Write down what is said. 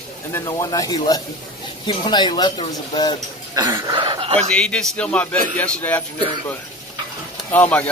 And then the one night he left, there was a bed. Of course, he did steal my bed yesterday afternoon, but oh my God.